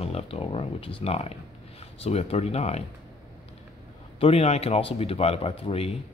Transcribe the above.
Left over, which is 9. So we have 39. 39 can also be divided by 3.